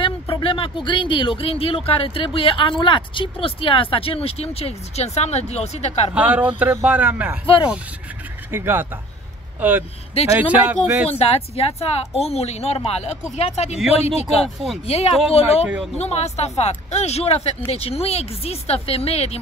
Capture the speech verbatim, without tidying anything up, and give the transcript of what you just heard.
Problema cu Green Deal-ul, Green Deal-ul care trebuie anulat. Ce prostia asta? Ce nu știm ce, ce înseamnă dioxid de carbon? Are o întrebare a mea. Vă rog. E gata. Deci nu mai aveți... confundați viața omului normală cu viața din politică. eu Nu confund. Ei acolo nu numai asta fac. Înjură fe... Deci nu există femeie din